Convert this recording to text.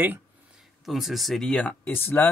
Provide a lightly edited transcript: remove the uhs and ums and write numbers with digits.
Entonces sería